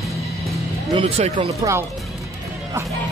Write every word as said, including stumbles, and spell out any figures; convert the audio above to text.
The Undertaker on the prowl.